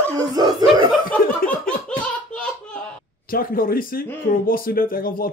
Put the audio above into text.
Chuck Norrisi, kur u bo synet e ka vlla.